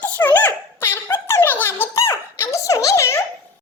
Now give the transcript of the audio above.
শোনো, তারপর তোমরা যাবে তো, আগে শুনে নাও।